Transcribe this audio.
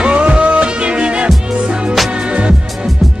Oh, yeah.